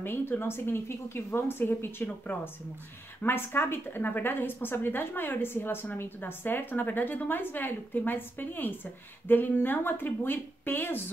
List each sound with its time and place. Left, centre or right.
0.0 s a woman's voice: left